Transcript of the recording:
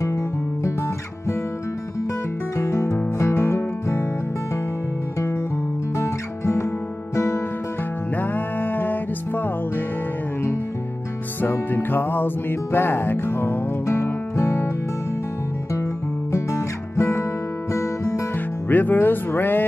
Night is falling, something calls me back home. Rivers ran.